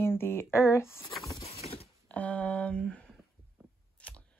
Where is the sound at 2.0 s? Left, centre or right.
Centre.